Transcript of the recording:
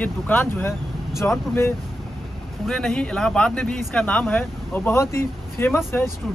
ये दुकान जो है जौनपुर में पूरे नहीं इलाहाबाद में भी इसका नाम है और बहुत ही फेमस है।